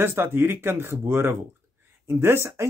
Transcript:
Dis dat hierdie kind gebore word. En dis